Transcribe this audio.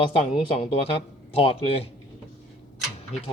ฝั่งนู้น2ตัวครับถอดเลย นี่ถ